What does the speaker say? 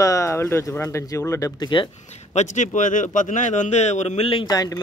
Weld வச்சு 2 inch உள்ள டெப்த்துக்கு வச்சுட்டு இப்போ இது பார்த்தீங்கன்னா இது வந்து ஒரு மில்லிங் ஜாயிண்ட்.